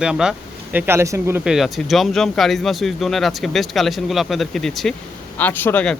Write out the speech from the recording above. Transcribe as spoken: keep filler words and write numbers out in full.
আমরা এই কালেকশনগুলো পেয়ে যাচ্ছি। জমজম কারিজমা সুইচ দোনের আজকে বেস্ট কালেকশনগুলো আপনাদেরকে দিচ্ছি আটশো টাকা।